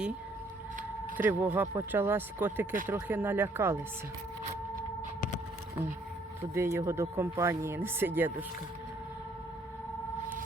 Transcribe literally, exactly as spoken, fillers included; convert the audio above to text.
Тривога почалась, котики трохи налякалися. О, туди його до компанії несе дідушка.